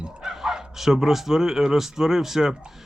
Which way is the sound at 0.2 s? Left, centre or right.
Centre.